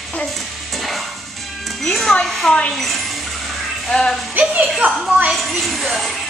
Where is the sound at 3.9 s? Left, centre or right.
Centre.